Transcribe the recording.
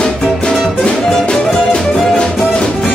(no speech)